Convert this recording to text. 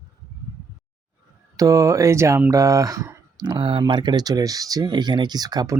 তো এই যে আমরা মার্কেটে চলে এসেছি, এখানে কিছু কাপড়।